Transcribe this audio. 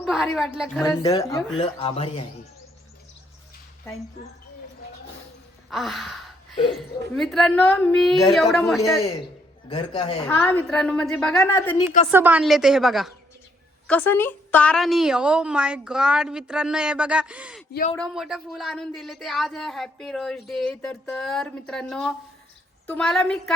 भारी वाटलं खरंच. मंडळ आपलं आभारी आहे. Thank you. मित्रांनो, मी एवढं घर का फूल मोठं है, घर का है. हा मित्रांनो, म्हणजे बघा ना, त्यांनी कसं बांधले ते. हे बघा कसं नी तारानी. ओ my God मित्रांनो, हे बघा, एवढं मोठं फुल आणून दिले ते. आज आहे happy rose day. तर मित्रांनो, तुम्हाला मी.